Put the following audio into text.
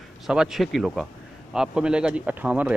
6.25 kilo का आपको मिलेगा जी 58 रियाल।